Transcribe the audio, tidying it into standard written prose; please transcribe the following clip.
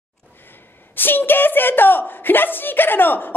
新京成とふなっしーからの。